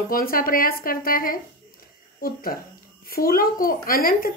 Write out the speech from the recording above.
कौन सा प्रयास करता है? उत्तर, फूलों को अनंत।